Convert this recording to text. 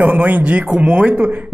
Eu não indico muito.